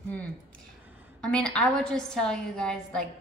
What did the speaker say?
I mean, I would just tell you guys, like,